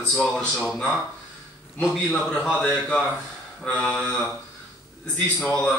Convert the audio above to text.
Працювала лише одна мобільна бригада, яка здійснювала.